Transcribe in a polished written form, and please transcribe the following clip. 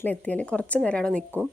വീട്ടിലെത്തിയാൽ കുറച്ച് നേരം അവിടെ നിൽക്കും.